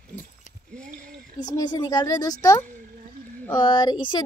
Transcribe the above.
इसमें से निकाल रहे हैं दोस्तों, और इसे।